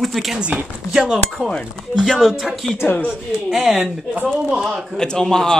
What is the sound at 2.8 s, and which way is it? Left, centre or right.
Speech, left.